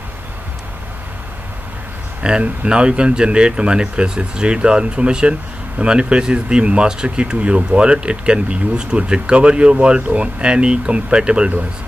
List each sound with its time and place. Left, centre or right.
2.2 s speech: right